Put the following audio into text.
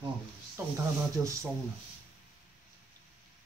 哦，动它它就松了。